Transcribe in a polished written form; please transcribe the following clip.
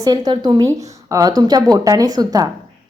असेल तर तुम्ही तुमच्या बोटाने सुद्धा.